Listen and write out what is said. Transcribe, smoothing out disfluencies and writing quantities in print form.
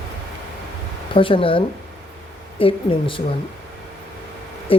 เพราะฉะนั้น x 1ส่วน